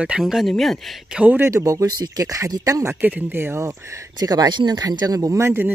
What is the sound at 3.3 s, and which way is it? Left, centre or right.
Speech, right.